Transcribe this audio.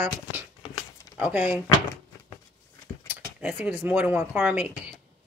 Okay. Let's see what is more than one karmic.